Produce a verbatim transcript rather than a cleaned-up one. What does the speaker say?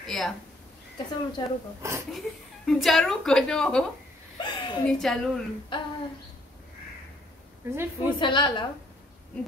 Yeah. Kasema mcharuko. Mcharuko no. Ni chalulu. Ah, Is it ni salala.